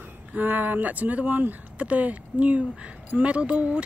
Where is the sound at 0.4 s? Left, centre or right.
Right.